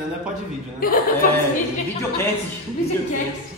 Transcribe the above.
Não é pod vídeo, né? É, videocast. Videocast.